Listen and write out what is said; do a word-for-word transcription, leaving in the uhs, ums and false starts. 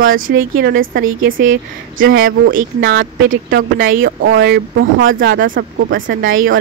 बहुत अच्छी लगी कि इन्होंने इस तरीके से जो है वो एक नात पे टिकटॉक बनाई और बहुत ज़्यादा सबको पसंद आई। और।